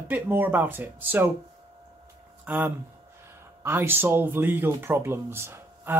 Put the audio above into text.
A bit more about it. So, I solve legal problems.